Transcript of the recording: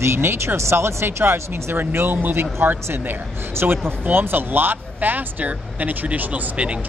The nature of solid state drives means there are no moving parts in there. So it performs a lot faster than a traditional spinning